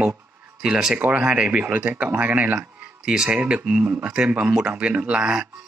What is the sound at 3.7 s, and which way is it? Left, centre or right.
Speech, right.